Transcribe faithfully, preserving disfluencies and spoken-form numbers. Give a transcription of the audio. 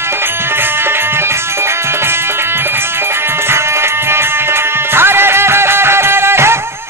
अरे रे रे रे रे रे रे।